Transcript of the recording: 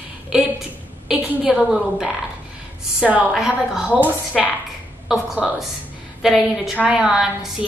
It can get a little bad. So I have like a whole stack of clothes that I need to try on, see